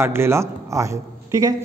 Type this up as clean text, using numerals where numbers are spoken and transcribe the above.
काढलेला आहे. ठीक आहे.